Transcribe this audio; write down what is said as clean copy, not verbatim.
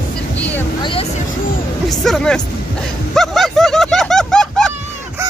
С Сергеем, а я сижу. С Эрнестом.